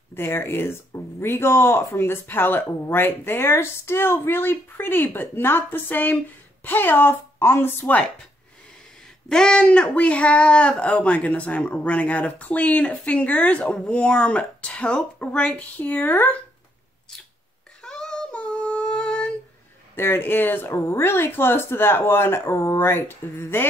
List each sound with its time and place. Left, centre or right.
0.1 s a woman's voice: left
7.8 s speech: centre
9.3 s speech: centre
17.8 s a sound: centre
20.0 s speech: left